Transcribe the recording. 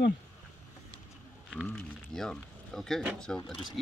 Yum. Okay, so I just eat.